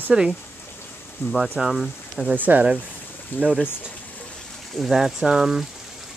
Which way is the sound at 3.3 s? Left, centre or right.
Left.